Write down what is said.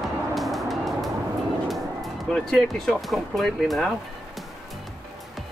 I'm going to take this off completely now.